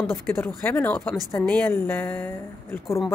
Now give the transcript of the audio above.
انضف كده الرخام. أنا واقفة مستنيه الكرنبايه.